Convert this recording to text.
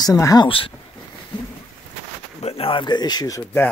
In the house. But now I've got issues with that.